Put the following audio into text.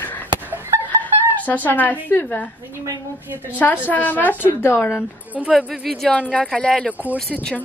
Shasha na e thyve. Dhe një majmun tjetër. Shasha na marr çik dorën. Unë po e bëj videon nga Kalaja e Lëkurësit që.